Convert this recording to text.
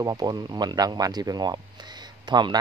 បងប្អូនមិនដឹងបានជាវាងាប់ធម្មតា។